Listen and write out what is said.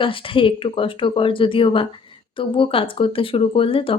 কাজটাই একটু কষ্টকর যদিও বা, তবুও কাজ করতে শুরু করলে তখন।